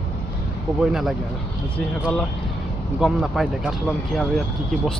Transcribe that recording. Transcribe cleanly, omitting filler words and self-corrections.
ক'বই নালাগে আৰু। যিসকলে গম নাপায় ডেকাথলন কি আৰু ইয়াত কি কি বস্তু।